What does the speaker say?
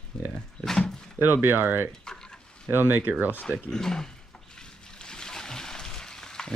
Yeah, it'll be all right. It'll make it real sticky.